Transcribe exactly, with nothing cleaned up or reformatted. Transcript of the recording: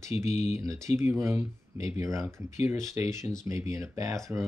T V in the T V room, maybe around computer stations, maybe in a bathroom.